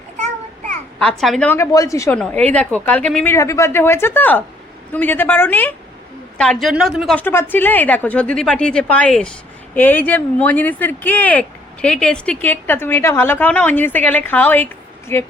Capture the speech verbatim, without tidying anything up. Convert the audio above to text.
আচ্ছা, আমি তোমাকে বলছি শোনো। এই দেখো, কালকে মিমির হ্যাপি বার্থডে হয়েছে তো, তুমি যেতে পারোনি, তার জন্য তুমি কষ্ট পাচ্ছিলে। এই দেখো, ঝোর দিদি পাঠিয়েছে পায়েস, এই যে মঞ্জিনিসের কেক, সেই টেস্টি কেকটা। তুমি এটা ভালো খাও না, মঞ্জিনিসে গেলে খাও এই কেক।